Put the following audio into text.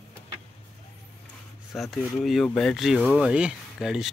साथीहरू, यो ब्याट्री हो है गाडी।